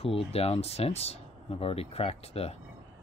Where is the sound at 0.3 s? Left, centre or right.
Left.